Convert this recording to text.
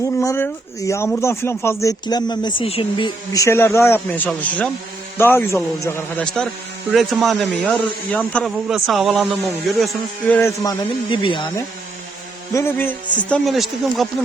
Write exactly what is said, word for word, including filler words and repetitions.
Bunları yağmurdan falan fazla etkilenmemesi için bir, bir şeyler daha yapmaya çalışacağım. Daha güzel olacak arkadaşlar. Üretimhanemin yar, yan tarafı burası, havalandırmamı görüyorsunuz. Üretimhanemin dibi yani. Böyle bir sistem geliştirdim. Kapının.